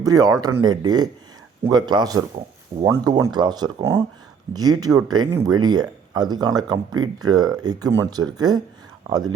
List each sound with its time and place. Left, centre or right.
0.0 s speech: centre